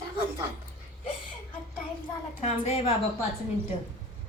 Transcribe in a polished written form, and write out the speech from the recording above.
म्हणतात टाइम झाला. थांब रे बाबा 5 मिनिटं.